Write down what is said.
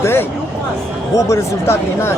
Людей, був би результат інакший.